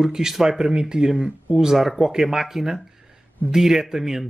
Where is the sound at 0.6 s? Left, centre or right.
Right.